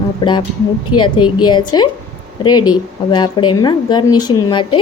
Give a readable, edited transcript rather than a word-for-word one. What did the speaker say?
આપણા મુઠિયા થઈ ગયા છે રેડી. હવે આપણે એમાં ગાર્નિશિંગ માટે.